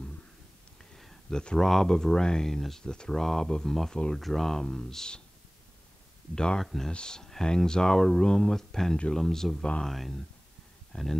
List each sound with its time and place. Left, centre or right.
0.9 s a sound: centre
1.6 s speech: centre
3.2 s speech: centre
3.4 s speech: centre
6.3 s speech: centre
6.6 s speech: centre
6.9 s speech: centre